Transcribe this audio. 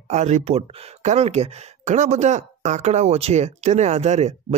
આ રિપોર્ટ, કારણ કે ઘણા બધા આંકડાઓ છે તેને આધારે.